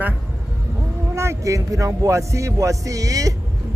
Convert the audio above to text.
นะ โอ้ หลายเก่งพี่น้อง บัวสี บัวสี